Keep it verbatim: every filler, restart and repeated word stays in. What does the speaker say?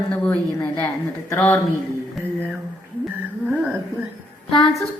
പോയിന്നല്ലേ? എന്നിട്ട് ഇത്ര ഓർമ്മയില്ലേ? ക്ലാസ്.